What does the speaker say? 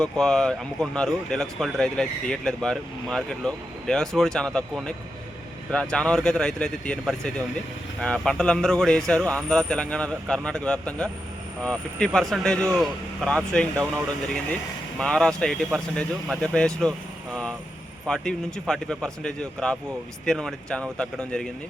అమ్ముకుంటున్నారు. Deluxe quality రైతులు అయితే తీయట్లేదు. మార్కెట్లో డీలక్స్ కూడా చాలా తక్కువ ఉన్నాయి. చాలా వరకు అయితే రైతులు అయితే తీయని పరిస్థితి ఉంది. పంటలందరూ కూడా వేశారు. ఆంధ్ర, తెలంగాణ, కర్ణాటక వ్యాప్తంగా 50% crop sowing down అవడం జరిగింది. మహారాష్ట్ర 80%, మధ్యప్రదేశ్లో 40 నుంచి 45% క్రాప్ విస్తీర్ణం అనేది చాలా తగ్గడం జరిగింది.